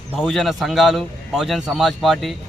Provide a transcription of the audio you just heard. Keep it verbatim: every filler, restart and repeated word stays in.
బహుజన సంఘాలు, బహుజన్ సమాజ్ పార్టీ.